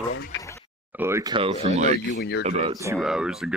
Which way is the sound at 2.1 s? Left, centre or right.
Left.